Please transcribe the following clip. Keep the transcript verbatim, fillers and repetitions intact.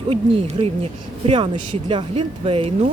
Одній гривні прянощі для глінтвейну.